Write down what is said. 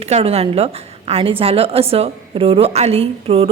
काढून आणलं आणि झालं असं, रोरो आली, रोरो.